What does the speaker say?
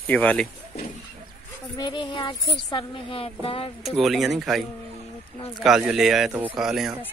ये वाली। और मेरे है आज फिर सर में है दर्द। गोलियां नहीं खाई? कल जो ले आया तो वो खा लें आप।